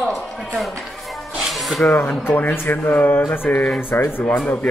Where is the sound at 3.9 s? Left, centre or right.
Left.